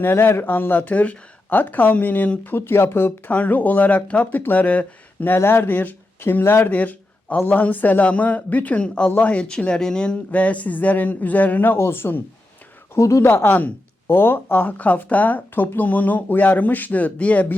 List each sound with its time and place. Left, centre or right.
0.0 s speech: left
2.6 s speech: left
3.3 s speech: left
5.4 s speech: left
6.4 s speech: left
6.7 s speech: left
13.0 s speech: left
13.2 s speech: left